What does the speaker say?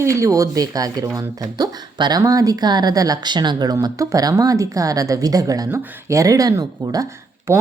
ಇಲ್ಲಿ ಓದಬೇಕಾಗಿರುವಂಥದ್ದು ಪರಮಾಧಿಕಾರದ ಲಕ್ಷಣಗಳು ಮತ್ತು ಪರಮಾಧಿಕಾರದ ವಿಧಗಳನ್ನು ಎರಡನ್ನೂ ಕೂಡ.